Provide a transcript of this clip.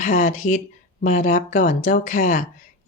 พาทิตมารับก่อนเจ้าค่ะ